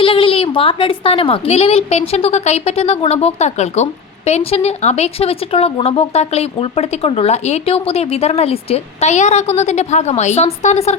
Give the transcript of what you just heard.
ജില്ലകളിലെയും വാർഡ് അടിസ്ഥാനമാക്കി നിലവിൽ പെൻഷൻ തുക കൈപ്പറ്റുന്ന ഗുണഭോക്താക്കൾക്കും പെൻഷന് അപേക്ഷ വെച്ചിട്ടുള്ള ഗുണഭോക്താക്കളെയും ഉൾപ്പെടുത്തിക്കൊണ്ടുള്ള ഏറ്റവും പുതിയ വിതരണ ലിസ്റ്റ് തയ്യാറാക്കുന്നതിന്റെ ഭാഗമായി സംസ്ഥാന.